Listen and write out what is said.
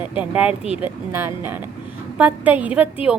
2024-നാണ്. 10:29.